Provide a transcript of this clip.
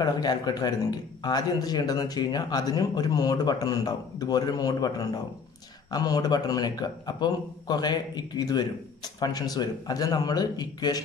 Colour calculator ആയിരുന്നെങ്കിൽ ആദ്യം എന്ത് ചെയ്യേണ്ടതെന്ന് വെച്ച് കഴിഞ്ഞാൽ അതിനും ഒരു മോഡ് ബട്ടൺ ഉണ്ടാവും, ഇതുപോലൊരു മോഡ് ബട്ടൺ ഉണ്ടാവും. ആ മോഡ് ബട്ടൺ ഞെക്കുക. അപ്പം കുറേ ഇത് വരും, ഫങ്ഷൻസ് വരും. അതിൽ നമ്മൾ ഇക്വേഷൻ.